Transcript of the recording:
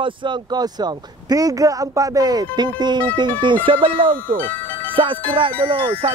00 34B. Ting ting ting ting. Sebelum tu, subscribe dulu.